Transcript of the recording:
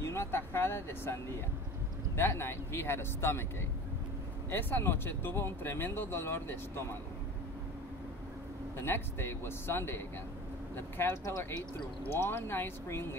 Y una tajada de sandía. That night he had a stomachache. Esa noche tuvo un tremendo dolor de estómago. The next day was Sunday again. The caterpillar ate through one nice green leaf.